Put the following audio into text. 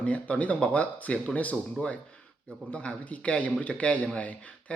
ตอนนี้ต้องบอกว่าเสียงตัวนี้สูงด้วย เดี๋ยวผมต้องหาวิธีแก้ยังไม่รู้จะแก้ยังไงถ้า